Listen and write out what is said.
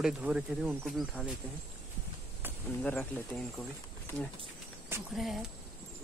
कपड़े धो रखे थे उनको भी उठा लेते हैं, अंदर रख लेते हैं इनको भी।